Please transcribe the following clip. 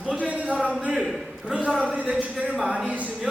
죽어져 있는 사람들, 그런 사람들이 내 주변에 많이 있으면.